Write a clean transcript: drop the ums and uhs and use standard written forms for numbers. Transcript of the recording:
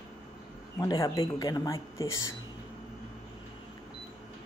Wonder how big we're going to make this.